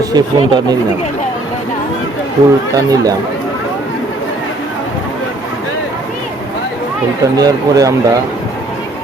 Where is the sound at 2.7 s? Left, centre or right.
Centre.